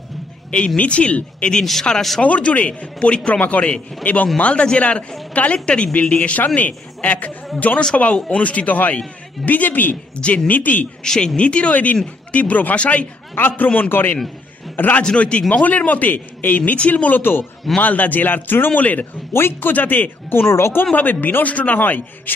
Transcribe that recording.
এই মিছিল এদিন সারা শহর জুড়ে পরিক্রমা করে এবং মালদা জেলার কালেক্টরি বিল্ডিংয়ের সামনে এক জনসভাও অনুষ্ঠিত হয়। বিজেপি যে নীতি, সেই নীতিরও এদিন তীব্র ভাষায় আক্রমণ করেন। রাজনৈতিক মহলের মতে এই মিছিল মূলত মালদা জেলার তৃণমূলের ঐক্য যাতে কোনো রকমভাবে বিনষ্ট না হয়।